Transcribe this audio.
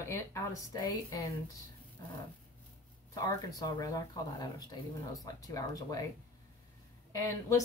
Out of state and to Arkansas, rather. I call that out of state, even though it's like 2 hours away. And listen.